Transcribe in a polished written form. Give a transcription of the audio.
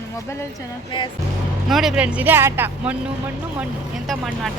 ಮೊಬೈಲಲ್ಲಿ ಚೆನ್ನಾಗಿ ನೋಡಿ ಫ್ರೆಂಡ್ಸ್, ಇದೇ ಆಟ. ಮಣ್ಣು ಮಣ್ಣು ಮಣ್ಣು, ಎಂತ ಮಣ್ಣು ಆಟ.